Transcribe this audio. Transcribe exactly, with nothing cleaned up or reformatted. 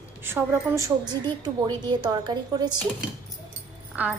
সব রকম সবজি দিয়ে একটু বড়ি দিয়ে তরকারি করেছি। আর।